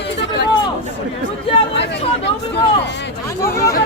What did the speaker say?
문재인을 쳐넣으고.